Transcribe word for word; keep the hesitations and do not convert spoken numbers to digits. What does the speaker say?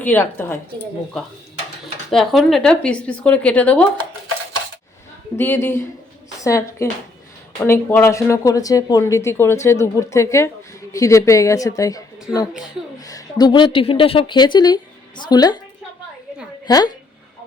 কি রাখতে হয় বোকা। তো এখন এটা পিস পিস করে কেটে দেবো, দিয়ে দিই স্যারকে। অনেক পড়াশুনো করেছে, পণ্ডিতি করেছে দুপুর থেকে, খিদে পেয়ে গেছে তাই। না, দুপুরের টিফিনটা সব খেয়েছিলি স্কুলে? হ্যাঁ।